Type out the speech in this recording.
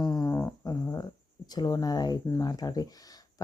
ಚಲೋನ ಇದನ್ನ ಮಾಡ್ತಾಳೆ ರೀ.